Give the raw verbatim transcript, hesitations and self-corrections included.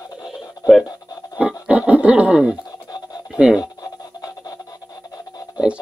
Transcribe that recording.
But hmm. Thanks.